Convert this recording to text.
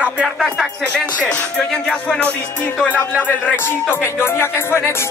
Rapearta está excelente y hoy en día sueno distinto. Él habla del requinto, que ironía que suene distinto.